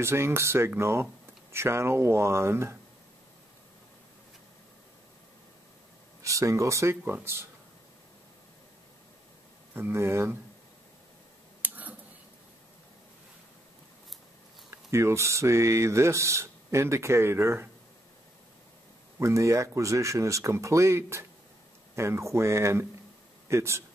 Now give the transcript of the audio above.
Signal, channel 1, single sequence. And then you'll see this indicator when the acquisition is complete and when it's